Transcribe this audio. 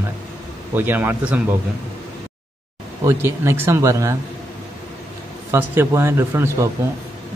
Okay, நம்ம அடுத்த some பார்ப்போம். Okay, next sum பாருங்கள். ஃபஸ்ட் எப்போதுமே டிஃப்ரென்ஸ் பார்ப்போம்.